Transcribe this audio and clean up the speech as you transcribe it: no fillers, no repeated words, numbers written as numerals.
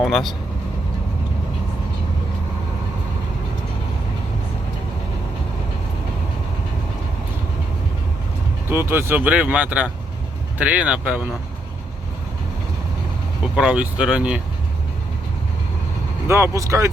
У нас. Тут ось обрив метра 3, напевно. По правій стороні. Да, пускай.